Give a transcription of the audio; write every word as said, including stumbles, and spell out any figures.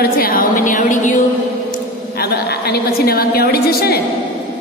છે. How many આવડી ગયું? આગળ આની પછીના વાક્ય આવડી જશે ને?